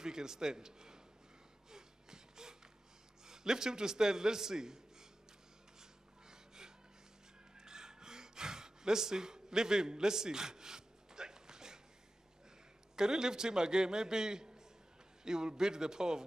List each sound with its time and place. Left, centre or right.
0.0 s a man's voice: centre
1.7 s a sound: centre
3.3 s a man's voice: centre
5.8 s a sound: centre
7.5 s gasp: centre
12.9 s a man's voice: centre